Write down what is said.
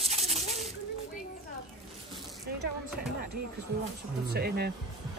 You don't want it in that, do you? Because we want to put it in a.